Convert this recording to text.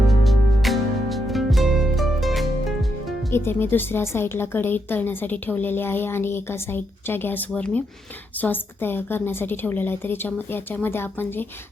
इथे मी दुसऱ्या साईडला कढई तळण्यासाठी ठेवलेली आहे आणि एका साईडच्या गॅसवर मी सॉस तयार करण्यासाठी ठेवलेला आहे. तर याच्यामध्ये आपण जे